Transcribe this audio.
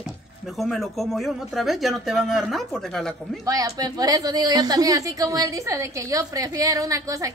Mejor me lo como yo otra vez, ya no te van a dar nada por dejar la comida. Vaya, pues por eso digo yo también, así como él dice de que yo prefiero una cosa.